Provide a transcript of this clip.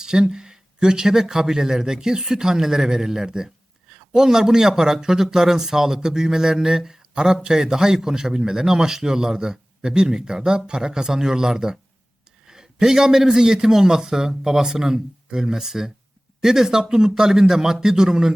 İçin göçebe kabilelerdeki süt annelere verirlerdi. Onlar bunu yaparak çocukların sağlıklı büyümelerini, Arapçayı daha iyi konuşabilmelerini amaçlıyorlardı ve bir miktar da para kazanıyorlardı. Peygamberimizin yetim olması, babasının ölmesi, dedesi Abdülmuttalib'in de maddi durumunun